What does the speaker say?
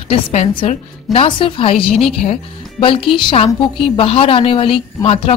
Dispenser न सिर्फ hygienic है बल्कि शैम्पू की बाहर आने वाली मात्रा।